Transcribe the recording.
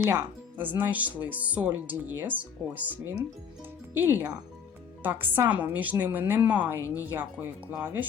Ля. Знайшли соль дієз, ось він, і ля. Так само між ними немає ніякої клавіші.